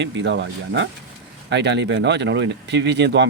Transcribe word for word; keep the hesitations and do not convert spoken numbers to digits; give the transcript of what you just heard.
ပြီးတော့ပါပြီဗျာနော်အဲ့ဒီတိုင်းလေးပဲနော်ကျွန်တော်တို့ဖြည်းဖြည်းချင်းသွား။